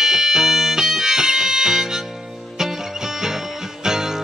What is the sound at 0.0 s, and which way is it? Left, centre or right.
Music, centre.